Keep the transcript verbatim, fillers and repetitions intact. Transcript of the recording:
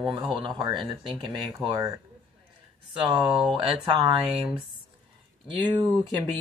Woman holding a heart and the thinking man card. So at times you can be